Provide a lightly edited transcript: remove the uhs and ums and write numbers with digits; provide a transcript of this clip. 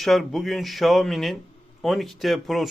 Arkadaşlar, bugün Xiaomi'nin 12T Pro.